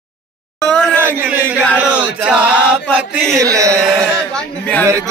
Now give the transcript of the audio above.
रंग बिगाड़ो चाय पत्ती ले।